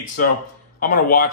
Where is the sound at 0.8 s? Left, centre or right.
Left.